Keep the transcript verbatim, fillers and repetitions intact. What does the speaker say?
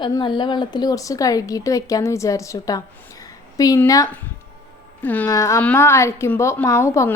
അത് നല്ല വെള്ളത്തിൽ കുറച്ച് കഴുകിയിട്ട് വെക്കാമെന്ന് വിചാരിച്ചു കേട്ടോ. പിന്നെ അമ്മ അരയ്ക്കുമ്പോൾ മാവ് പൊങ്ങ.